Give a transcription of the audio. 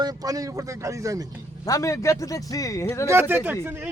পানির উপর দিয়ে গাড়ি যায় নাকি? না, আমি গেটে দেখছি, এই জন্য কইতেছি। গেছে দেখছেন।